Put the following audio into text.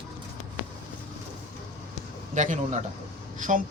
দেখেন ওড়নাটা।